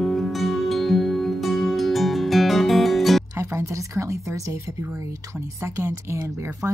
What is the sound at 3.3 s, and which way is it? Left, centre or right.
Speech, right.